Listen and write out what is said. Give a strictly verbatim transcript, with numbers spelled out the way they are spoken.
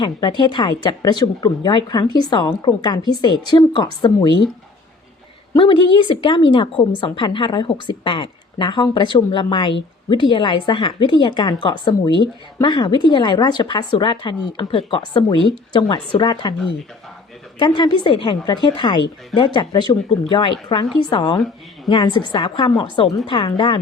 แห่งประเทศไทยจัดประชุมกลุ่มย่อยครั้งที่ สอง โครงการพิเศษเชื่อมเกาะสมุย เมื่อวันที่ ยี่สิบเก้า มีนาคม สองพันห้าร้อยหกสิบแปด ณ ห้องประชุมละไม วิทยาลัยสหวิทยาการเกาะสมุย มหาวิทยาลัยราชภัฏสุราษฎร์ธานี อำเภอเกาะสมุย จังหวัดสุราษฎร์ธานี การทางพิเศษแห่งประเทศไทยได้จัดประชุมกลุ่มย่อยครั้งที่ สอง งานศึกษาความเหมาะสมทางด้าน